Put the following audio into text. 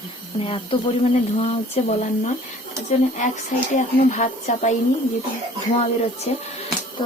মানে এত পরিমাণে ধোঁয়া হচ্ছে বলার নয়। তার জন্য এক সাইডে এখনও ভাত চাপাইনি, যেহেতু ধোঁয়া বেরোচ্ছে। তো।